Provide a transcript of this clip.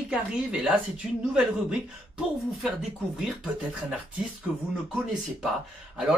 Arrive et là c'est une nouvelle rubrique pour vous faire découvrir peut-être un artiste que vous ne connaissez pas. Alors.